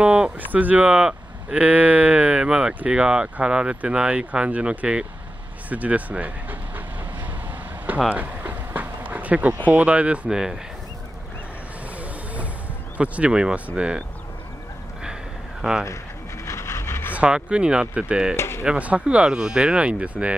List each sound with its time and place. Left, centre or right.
0.0 s speech: centre
0.4 s speech: right
5.7 s speech: right
8.1 s a sound: right
9.0 s speech: right
10.3 s speech: centre
12.9 s speech: right
15.6 s speech: centre
16.4 s pant: left
17.1 s speech: right
18.3 s speech: left
18.6 s speech: right